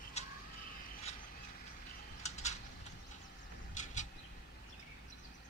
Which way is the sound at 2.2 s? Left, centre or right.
Left.